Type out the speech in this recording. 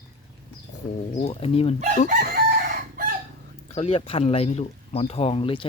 โหอันนี้มัน เขาเรียกพันธุ์อะไรไม่รู้ หมอนทองหรือใช่